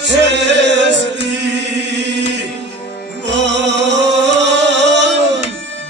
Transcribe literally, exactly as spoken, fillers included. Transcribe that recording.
Çesti.